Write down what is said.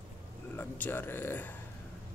लग जा रे।